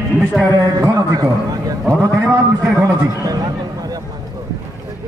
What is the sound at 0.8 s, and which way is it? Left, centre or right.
Speech, right.